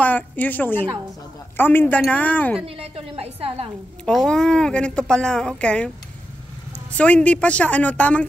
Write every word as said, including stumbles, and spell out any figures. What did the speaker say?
Uh, usually? Mindanao. Oh, Mindanao. Nila ito lima isa lang. Oh, ganito pala. Okay. So, hindi pa siya, ano, tamang.